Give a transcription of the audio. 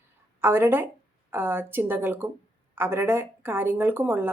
അവരുടെ ചിന്തകൾക്കും അവരുടെ കാര്യങ്ങൾക്കുമുള്ള.